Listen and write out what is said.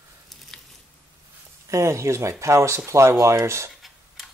And here's my power supply wires.